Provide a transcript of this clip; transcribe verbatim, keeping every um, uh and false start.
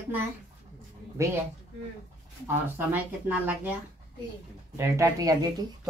कितना है? वी है। और समय कितना लग गया? डेल्टा टी या डी टी। तो।